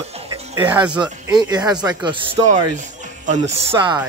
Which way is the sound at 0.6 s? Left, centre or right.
Centre.